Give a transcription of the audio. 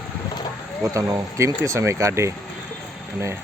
પોતાનો કિંમતી સમય કાઢી અને.